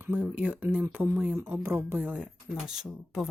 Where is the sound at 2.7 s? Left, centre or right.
Centre.